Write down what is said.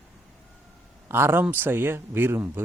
அறம் செய்ய விரும்பு.